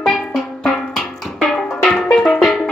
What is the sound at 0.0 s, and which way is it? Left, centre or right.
Music, centre.